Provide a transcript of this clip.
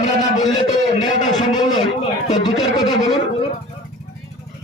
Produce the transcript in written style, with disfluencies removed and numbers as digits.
না বললে তো নেওয়াটা সম্ভব নয়, তো দু চার কথা বলুন।